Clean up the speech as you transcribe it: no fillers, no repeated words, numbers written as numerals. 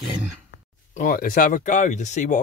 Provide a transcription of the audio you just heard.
Right, let's have a go to see what